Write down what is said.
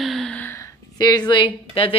Seriously, that's